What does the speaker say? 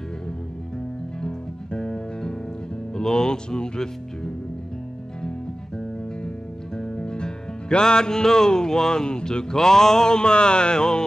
A lonesome drifter, got no one to call my own.